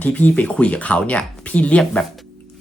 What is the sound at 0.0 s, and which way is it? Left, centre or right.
Speech, left.